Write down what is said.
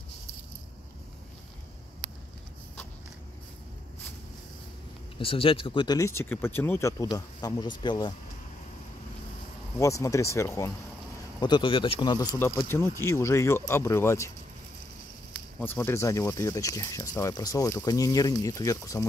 Если взять какой-то листик и потянуть оттуда, там уже спелое. Вот, смотри, сверху он. Вот эту веточку надо сюда подтянуть и уже ее обрывать. Вот смотри, сзади вот веточки. Сейчас давай просовывай, только не эту ветку саму.